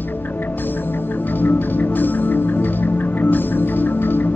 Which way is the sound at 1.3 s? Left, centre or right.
Left.